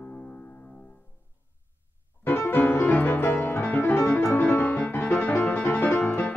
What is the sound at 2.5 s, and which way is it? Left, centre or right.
Music, left.